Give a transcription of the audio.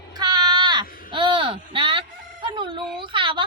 ค่ะ เออ นะเพราะหนูรู้ค่ะว่า